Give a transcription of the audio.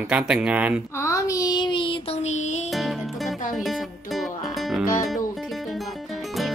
การแต่งงาน อ๋อมีตรงนี้เป็นตุ๊กตาหมีสองตัวแล้วก็รูปที่เพื่อนวาดให้